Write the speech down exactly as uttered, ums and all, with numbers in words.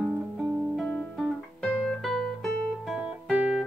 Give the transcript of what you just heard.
(no speech)